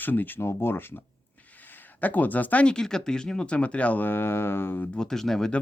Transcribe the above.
Пшеничного борошна. Так от, за останні кілька тижнів, ну, це матеріал двотижневої.